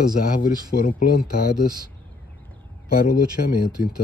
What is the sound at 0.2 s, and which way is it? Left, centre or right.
Speech, left.